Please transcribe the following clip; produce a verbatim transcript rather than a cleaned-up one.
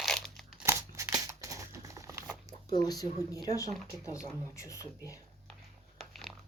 Купила сьогодні ряжанки та замочу собі.